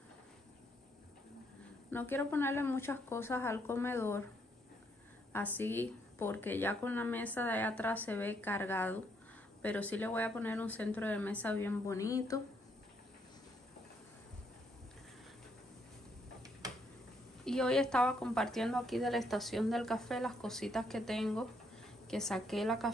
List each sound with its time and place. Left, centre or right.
1.9 s speech: centre
5.3 s speech: centre
17.5 s speech: centre